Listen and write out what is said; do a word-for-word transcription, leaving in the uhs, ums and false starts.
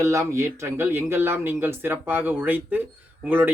எல்லாம் ஏற்றங்கள், எங்கெல்லாம் நீங்கள் சிறப்பாக உழைத்து உங்களுடைய